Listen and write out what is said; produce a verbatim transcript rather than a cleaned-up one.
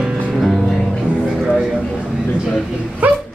(no speech)